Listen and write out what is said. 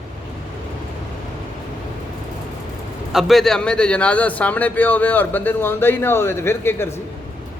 ابے تے امے دے جنازہ سامنے پیا ہووے اور بندے نوں آوندا ہی نہ ہووے تے فیر کے کرسی؟